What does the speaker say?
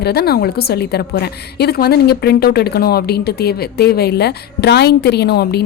நான் உங்களுக்கு சொல்லித்தர போகிறேன். இதுக்கு வந்து நீங்கள் பிரிண்ட் அவுட் எடுக்கணும் அப்படின்ட்டு தேவையில்லை, டிராயிங் தெரியணும் அப்படின்னு.